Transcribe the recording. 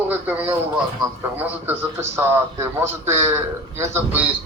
Слухайте мене уважно тепер. Можете записати, можете не записувати.